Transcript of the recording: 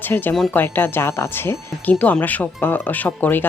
যেমন কয়েকটা জাত আছে, কিন্তু আমরা সব সব কড়ই।